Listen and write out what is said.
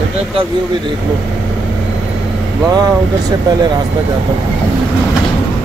इधर का व्यू भी देख लो, वहाँ उधर से पहले रास्ता जाता था।